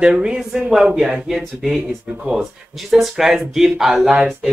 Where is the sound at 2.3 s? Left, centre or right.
Centre.